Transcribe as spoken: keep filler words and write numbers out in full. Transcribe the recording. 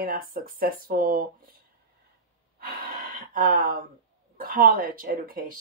A successful um, college education.